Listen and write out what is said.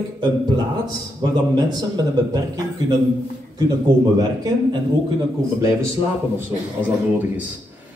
Een plaats waar dan mensen met een beperking kunnen komen werken en ook kunnen komen blijven slapen of zo, als dat nodig is.